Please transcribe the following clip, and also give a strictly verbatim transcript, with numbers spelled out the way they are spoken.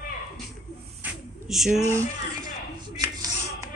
Je.